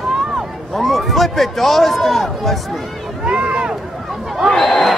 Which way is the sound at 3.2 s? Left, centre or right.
Right.